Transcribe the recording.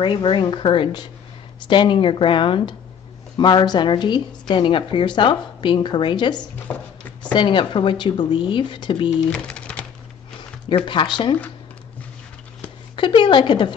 Bravery and courage, standing your ground, Mars energy, standing up for yourself, being courageous, standing up for what you believe to be your passion. Could be like a